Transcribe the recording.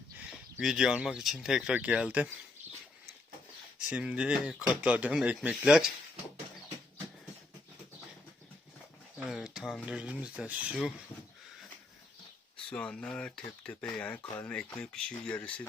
Video almak için tekrar geldim. Şimdi katladığım ekmekler. Evet, tandırımız da şu. Soğanlar teptepe, yani kalın ekmek pişiyor, yarısı.